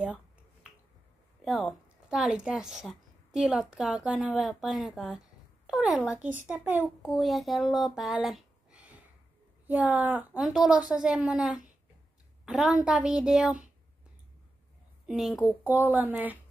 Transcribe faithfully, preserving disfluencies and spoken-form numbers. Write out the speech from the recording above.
Joo, tää oli tässä. Tilatkaa kanava ja painakaa todellakin sitä peukkuu ja kelloa päälle. Ja on tulossa semmonen rantavideo, niinku kolme.